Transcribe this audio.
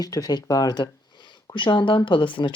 Tüfek vardı. Kuşağından palasını.